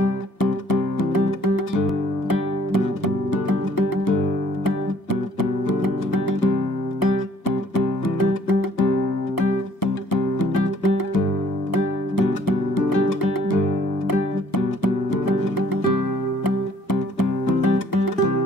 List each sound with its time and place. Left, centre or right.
0.4 s music: left
3.4 s music: left
5.4 s music: left
10.4 s music: left
14.8 s music: left
17.2 s music: left